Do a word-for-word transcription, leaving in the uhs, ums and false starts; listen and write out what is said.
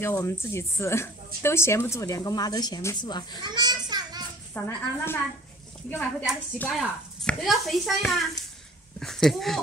给我们自己吃，都闲不住，两个妈都闲不住啊。妈妈上来。上来啊，老板，你给外婆夹的西瓜呀，都要分享呀。哦。